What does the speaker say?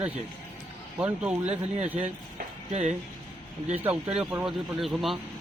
છે. પરંતુ ઉલ્લેખનીય છે કે દેશના ઉત્તરીય પર્વતીય પ્રદેશોમાં.